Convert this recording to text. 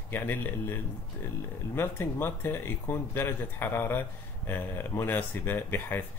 يعني ال melting مالته يكون بدرجة حرارة مناسبة بحيث.